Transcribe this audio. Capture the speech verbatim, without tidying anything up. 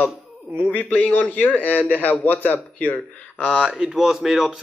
Movie playing on here, and I have WhatsApp here. Uh, it was made of.